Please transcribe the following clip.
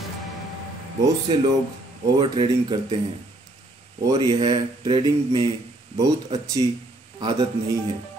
बहुत से लोग ओवर ट्रेडिंग करते हैं और यह ट्रेडिंग में बहुत अच्छी आदत नहीं है।